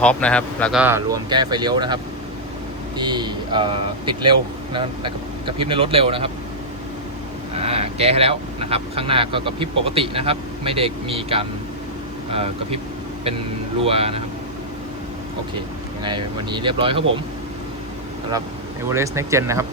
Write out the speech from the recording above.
ท็อปนะครับ แล้วก็รวมแก้ไฟเลี้ยวนะครับ ที่ติดเร็วนะแล้วก็กระพริบในรถเร็วนะครับ แก้ให้แล้วนะครับ ข้างหน้าก็กระพริบปกตินะครับ ไม่ได้มีการกระพริบเป็นรัวนะครับ โอเค ยังไงวันนี้เรียบร้อยครับผมสำหรับ Everest Next Gen นะครับ